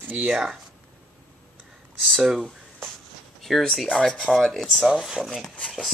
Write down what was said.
Yeah. So here's the iPod itself. Let me just